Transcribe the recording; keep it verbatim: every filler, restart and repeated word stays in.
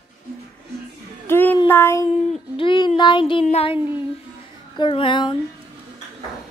Three nine three ninety ninety go round.